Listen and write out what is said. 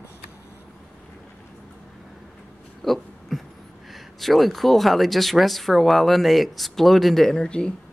Oh, it's really cool how they just rest for a while and they explode into energy.